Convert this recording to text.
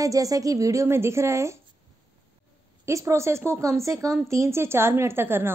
जैसा कि वीडियो में दिख रहा है। इस प्रोसेस को कम से कम 3 से 4 मिनट तक करना।